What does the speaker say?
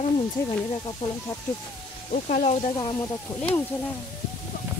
हुन्छ है भनेर कपाल थपथुप उकालो आउँदा त म त खोलै हुन्छ होला।